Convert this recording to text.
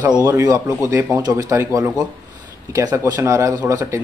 सा ओवरव्यू आप लोग को दे पाऊँ 24 तारीख वालों को कि कैसा क्वेश्चन आ रहा है, तो थोड़ा सा टेंशन।